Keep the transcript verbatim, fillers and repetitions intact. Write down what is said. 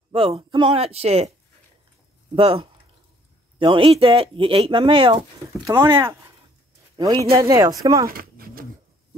Bo, come on out the shed. Bo, don't eat that. You ate my mail. Come on out. Don't eat nothing else. Come on.